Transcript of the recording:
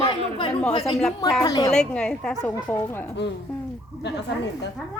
มันเหมาะสำหรับช้างตัวเล็กไง ถ้าทรงโค้งอ่ะ แต่ก็สนิทกัน